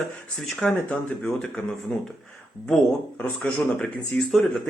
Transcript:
Свічками та антибіотиками внутрь. Бо розкажу наприкінці історію для тих,